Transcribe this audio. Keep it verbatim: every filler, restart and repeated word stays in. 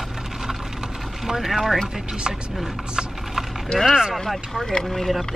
One hour and fifty-six minutes. We have to stop by Target when we get up.